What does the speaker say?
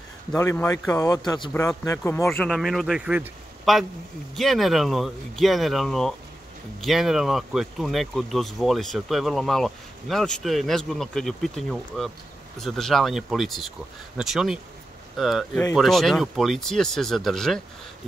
Da li majka, otac, brat, neko može na minut da ih vidi? Pa generalno ako je tu neko dozvoli se, to je vrlo malo, naročito je nezgodno kad je u pitanju zadržavanje policijsko. Znači oni po rešenju policije se zadrže.